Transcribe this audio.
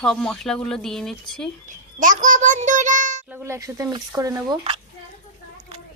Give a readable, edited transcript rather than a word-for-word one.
সব মশলাগুলো দিয়ে নিচ্ছি। দেখো বন্ধুরা, মশলাগুলো একসাথে মিক্স করে নেব।